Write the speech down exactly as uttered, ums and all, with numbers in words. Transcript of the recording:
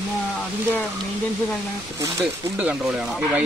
പിന്നെ അതിന്റെ മെയിന്റെനൻസ് കാര്യങ്ങൾ? Food food control ചെയ്യണം. ഈ.